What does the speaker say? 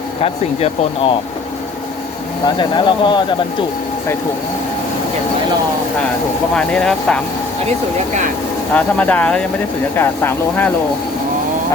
คัดสิ่งเจือปนออก หลังจากนั้นเราก็จะบรรจุใส่ถุง เก็บไว้รอ ถุงประมาณนี้นะครับ3 อันนี้สูญญากาศ ธรรมดาก็ยังไม่ได้สุญญากาศ3โล5โล อ๋อ